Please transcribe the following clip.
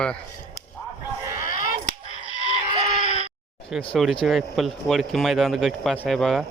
शिरसोडीची rifle Wadki मैदानात गट pass आहे बघा.